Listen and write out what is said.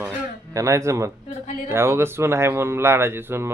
का नाही जमत? तिकडं खाली. त्या उगाच सून आहे म्हणून, लाडाची सून.